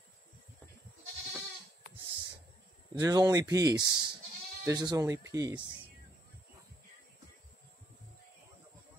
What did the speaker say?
There's only peace. There's just only peace.